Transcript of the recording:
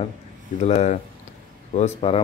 இதில் ரோஸ்.